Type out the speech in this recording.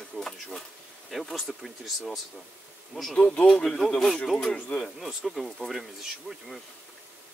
Знакомый мне чувак. Я его просто поинтересовался там. Можно Долго ли ты там еще будешь, да? Ну, сколько вы по времени здесь еще будете? Мы.